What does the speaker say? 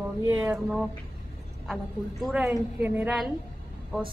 Gobierno, a la cultura en general. O